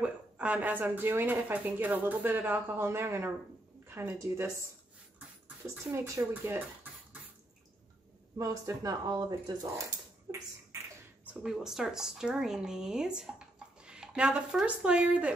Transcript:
As I'm doing it, if I can get a little bit of alcohol in there, I'm going to kind of do this just to make sure we get most, if not all of it, dissolved. Oops. So we will start stirring these. Now the first layer that